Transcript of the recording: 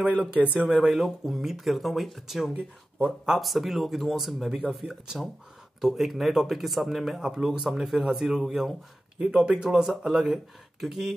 भाई लोग कैसे हो मेरे भाई लोग, उम्मीद करता हूँ भाई अच्छे होंगे और आप सभी लोगों की दुआओं से मैं भी काफ़ी अच्छा हूँ। तो एक नए टॉपिक के सामने मैं आप लोगों के सामने फिर हाजिर हो गया हूँ। ये टॉपिक थोड़ा सा अलग है क्योंकि